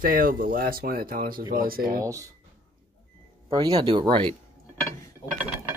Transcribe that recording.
Sale, the last one that Thomas was probably saving. Balls. Bro, you gotta do it right. Oh, God.